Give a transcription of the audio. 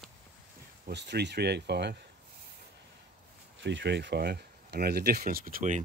Was 3385. 3385. I know the difference between